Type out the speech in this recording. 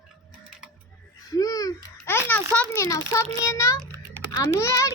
এই নাও, সব নিয়ে নাও, সব নিয়ে নাও। আমি আর।